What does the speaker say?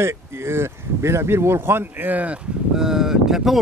Belə bir volkan tepe.